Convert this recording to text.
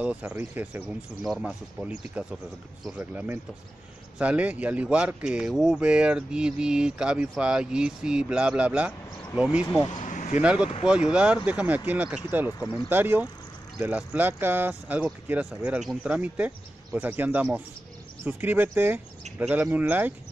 Se rige según sus normas, sus políticas, sus reglamentos. ¿Sale? Y al igual que Uber, Didi, Cabify, Easy, bla, bla, bla, lo mismo. Si en algo te puedo ayudar, déjame aquí en la cajita de los comentarios, de las placas, algo que quieras saber, algún trámite, pues aquí andamos. Suscríbete, regálame un like.